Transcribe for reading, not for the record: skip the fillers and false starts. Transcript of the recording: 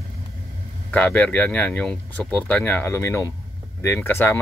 Cover, yan, yung suporta niya, aluminum. Then kasama